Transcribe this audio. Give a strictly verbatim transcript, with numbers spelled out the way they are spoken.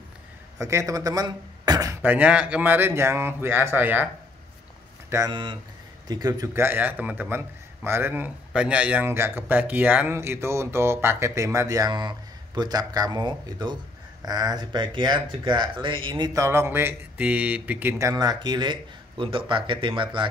Oke teman-teman, banyak kemarin yang W A saya dan di grup juga ya teman-teman. Kemarin banyak yang nggak kebagian itu untuk paket hemat yang bocap kamu itu. Nah, sebagian juga, Le, ini tolong Le dibikinkan lagi Le untuk paket hemat lagi.